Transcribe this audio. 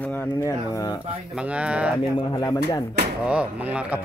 Mga ano na yan, mga maraming mga halaman dyan. Oo, mga.